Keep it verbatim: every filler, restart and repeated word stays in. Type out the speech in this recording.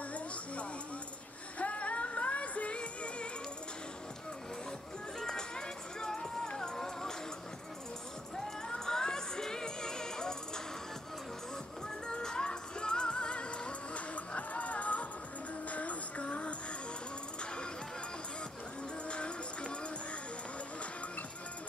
Have mercy, 'cause I ain't strong. Have mercy when the love's gone. Oh, when the love's gone. When the love's gone.